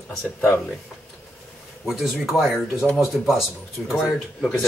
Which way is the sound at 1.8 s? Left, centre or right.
Centre.